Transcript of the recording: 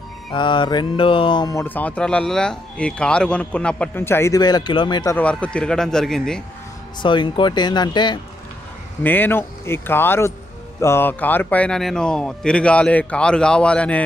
2-3 సంవత్సరాలలో ఈ కారు కొనుక్కున్నప్పటి నుంచి 5000 కిలోమీటర్ల వరకు తిరగడం జరిగింది. సో ఇంకోటి ఏంటంటే నేను ఈ కారు పైన నేను తిరగాలి, కారు కావాలనే.